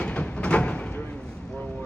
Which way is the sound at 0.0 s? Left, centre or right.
Centre.